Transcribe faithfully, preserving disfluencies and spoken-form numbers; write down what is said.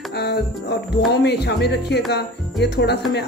और दुआओं में शामिल रखिएगा। ये थोड़ा सा मैं।